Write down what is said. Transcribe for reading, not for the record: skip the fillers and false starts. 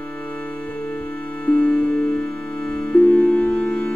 (no speech)